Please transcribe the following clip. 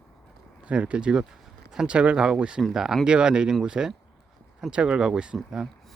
그래서 이렇게 지금 산책을 가고 있습니다. 안개가 내린 곳에 산책을 가고 있습니다.